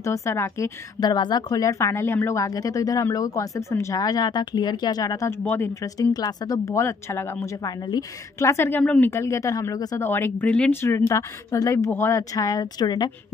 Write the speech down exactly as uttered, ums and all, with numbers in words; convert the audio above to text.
तो सर आके दरवाज़ा खोले और फाइनली हम लोग आ गए थे। तो इधर हम लोग को कॉन्सेप्ट समझाया जा रहा था, क्लियर किया जा रहा था। बहुत इंटरेस्टिंग क्लास था, तो बहुत अच्छा लगा मुझे। फाइनली क्लास करके हम लोग निकल गए थे और हम लोग के साथ और एक ब्रिलियंट स्टूडेंट था, मतलब बहुत अच्छा है स्टूडेंट है।